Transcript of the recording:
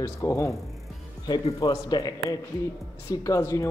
Let's go home. Happy first day at the CECAS.